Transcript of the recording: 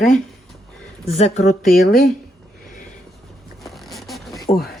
Закрутили. О,